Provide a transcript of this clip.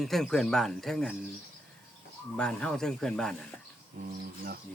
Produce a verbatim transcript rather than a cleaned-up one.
เทิงเพื่อนบ้านเทิงอันบ้านเฮาเทิงเพื่อนบ้านนั่นล่ะ อืมเนาะ